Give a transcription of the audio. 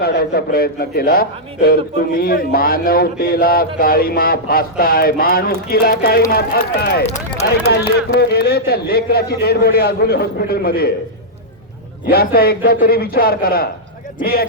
काढायचा प्रयत्न केला तर तुम्ही मानवतेला काळीमा फासताय, माणुसकीला काळीमा फासताय. अरे, काय लेकरू गेले, त्या लेकराची डेड बॉडी अजूनही हॉस्पिटलमध्ये आहे. याचा एकदा तरी विचार करा. मी या.